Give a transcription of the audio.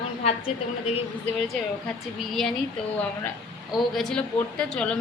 খাচ্ছে তোমরা দেখে বুঝতে পেরেছো, ও খাচ্ছে বিরিয়ানি। তো আমরা ও গেছিলো পড়তে, চলো।